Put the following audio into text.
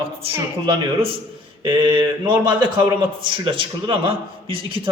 Tutuşunu kullanıyoruz. Normalde kavrama tutuşuyla çıkılır ama biz iki